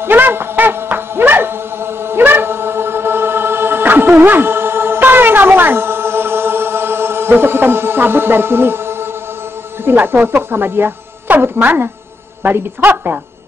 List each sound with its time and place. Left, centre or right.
0.0 s music: right
9.8 s speech: right